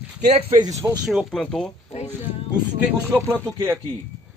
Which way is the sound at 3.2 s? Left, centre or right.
Right.